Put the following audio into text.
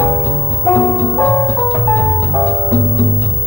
(no speech)